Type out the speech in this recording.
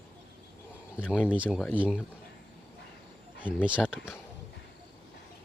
ยังไม่มีจังหวะยิงครับ เห็นไม่ชัดครับ